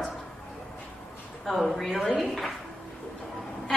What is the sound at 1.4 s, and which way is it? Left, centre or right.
A woman's voice, centre.